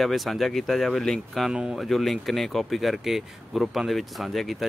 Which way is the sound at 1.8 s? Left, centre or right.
Centre.